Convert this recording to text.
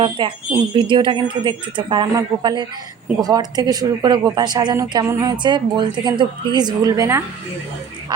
ভিডিওটা কিন্তু দেখতে থাকো। আর আমার গোপালের ঘর থেকে শুরু করে গোপাল সাজানো কেমন হয়েছে বলতে কিন্তু প্লিজ ভুলবে না।